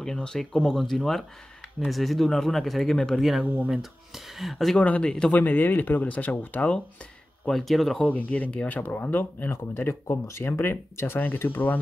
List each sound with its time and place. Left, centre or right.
0.0 s speech: centre
3.2 s speech: centre
4.7 s speech: left
5.0 s speech: centre
5.3 s speech: left
7.4 s speech: centre
8.0 s speech: left
11.3 s speech: left